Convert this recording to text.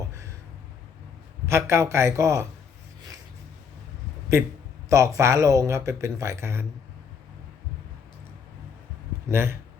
พรรคก้าวไกลก็ ปิดตอกฝาโลงครับไปเป็นฝ่ายค้าน นะ